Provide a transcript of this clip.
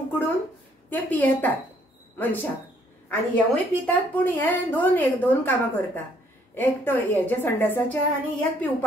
उकडून ते पियेतात मनशाक. आनी हेवूय पितात, पूण हे दोन कामां करता, एक तो हेजे संडासाचे आनी एक पिवपाक.